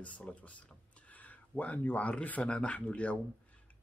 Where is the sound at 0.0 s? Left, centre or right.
Left.